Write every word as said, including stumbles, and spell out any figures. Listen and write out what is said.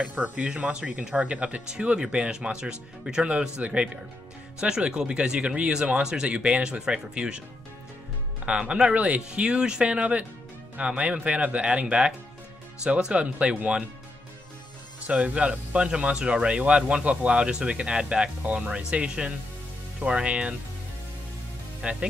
For a fusion monster, you can target up to two of your banished monsters, return those to the graveyard. So that's really cool because you can reuse the monsters that you banish with Frightfur Fusion. Um, I'm not really a huge fan of it. Um, I am a fan of the adding back. So let's go ahead and play one. So we've got a bunch of monsters already. We'll add one Fluffal just so we can add back Polymerization to our hand. And I think